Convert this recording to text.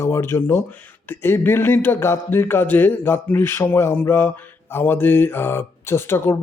দেওয়ার জন্য। তো এই বিল্ডিংটা গাঁথনির সময় আমরা আমাদের চেষ্টা করব।